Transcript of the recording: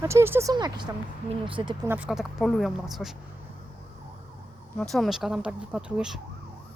Znaczy jeszcze są jakieś tam minusy, typu na przykład jak polują na coś. No co, myszka, tam tak wypatrujesz?